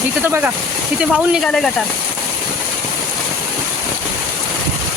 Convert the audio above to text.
इथे तर बघा, इथे वाहून निघाले गटार.